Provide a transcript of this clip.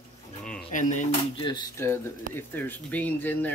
And then you just, if there's beans in there,